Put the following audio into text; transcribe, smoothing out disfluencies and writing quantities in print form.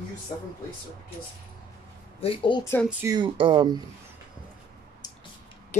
Use 7 placer because they all tend to get